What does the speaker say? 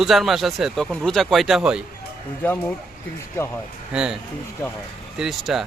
রোজার মাস আছে, তখন রোজা কয়টা হয়? রোজা মোট 30টা হয়। হ্যাঁ, 30টা হয়। 30টা।